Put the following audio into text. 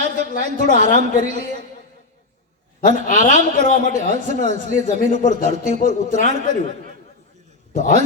Line થોડો આરામ કરી લઈએ. અને આરામ કરવા માટે હંસ ને હંસલીએ જમીન ઉપર, ધરતી ઉપર ઉતરાણ કર્યું. તો હંસ.